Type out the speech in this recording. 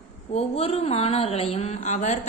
ஒவ்வொரு மாணவர்களையும் அவர்.